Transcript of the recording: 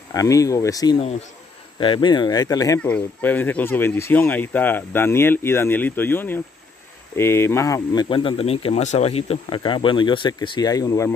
Amigos, vecinos. Miren, ahí está el ejemplo, puede venirse con su bendición. Ahí está Daniel y Danielito Junior. Más me cuentan también que más abajito, acá, bueno, yo sé que sí hay un lugar más.